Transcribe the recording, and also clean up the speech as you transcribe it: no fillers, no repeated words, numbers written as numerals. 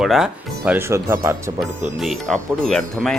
కూడా పరిశుద్ధపరచబడుతుంది. అప్పుడు వ్యర్థమైన